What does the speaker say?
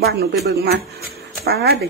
บ้านหนูไปเบิ่งมา ป๊าด ได้